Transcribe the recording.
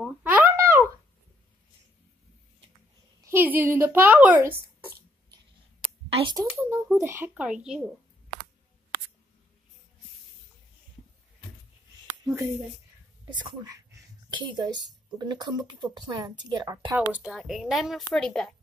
I don't know. He's using the powers. I still don't know who the heck are you. Okay, you guys, this corner. Okay, you guys, we're gonna come up with a plan to get our powers back and Nightmare Freddy back.